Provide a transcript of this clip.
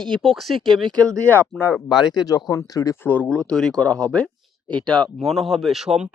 Epoxy chemical দিয়ে আপনার বাড়িতে যখন 3D ফ্লোরগুলো তৈরি করা হবে, এটা মনে হবে।